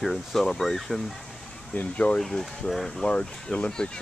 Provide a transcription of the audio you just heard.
Here in celebration, enjoy this large Olympic.